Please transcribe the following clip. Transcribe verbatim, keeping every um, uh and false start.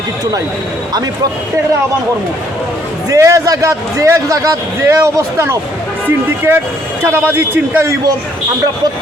কিচ্ছু নাই। আমি প্রত্যেকের আহ্বান করবো, যে জায়গাত যে জায়গাত যে অবস্থান সিন্ডিকেট, চাঁদাবাজি, চিন্তা হইব, আমরা।